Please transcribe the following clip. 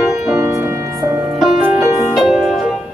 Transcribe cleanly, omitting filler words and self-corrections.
It's a consolidated space.